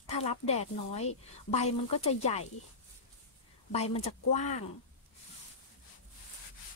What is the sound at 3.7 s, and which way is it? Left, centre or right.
Speech, centre.